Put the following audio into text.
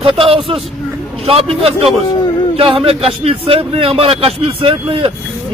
खता ओसुस शॉपिंग गमज। क्या हमें कश्मीर सेफ नहीं है? हमारा कश्मीर सेफ नहीं है?